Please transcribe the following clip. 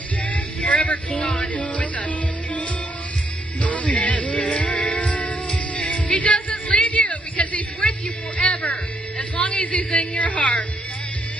Forever God is with us. Forever. He doesn't leave you because he's with you forever, as long as he's in your heart.